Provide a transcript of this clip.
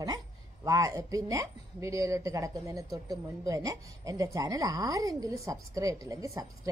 പിന്നെ വീഡിയോയിലോട്ട് കടക്കുന്നതിന് തൊട്ട് മുൻപ് തന്നെ എന്റെ ചാനൽ ആരെങ്കിലും സബ്സ്ക്രൈബ് ചെയ്തിട്ടില്ലെങ്കിൽ സബ്സ്ക്രൈബ്.